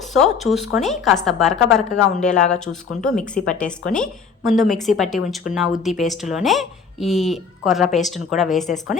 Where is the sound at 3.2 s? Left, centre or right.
Left.